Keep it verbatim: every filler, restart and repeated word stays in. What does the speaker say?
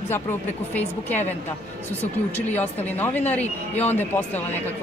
Zapravo preko Facebook eventa su se uključili i ostali novinari i onda je postojala nekakva